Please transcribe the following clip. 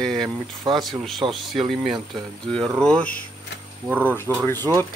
É muito fácil, só se alimenta de arroz, o arroz do risoto.